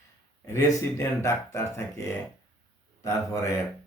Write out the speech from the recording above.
Resident doctor থাকে, তারপরে।